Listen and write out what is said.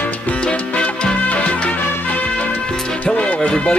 Hello everybody.